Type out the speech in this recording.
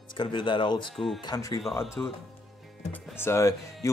It's got a bit of that old school country vibe to it. So you'll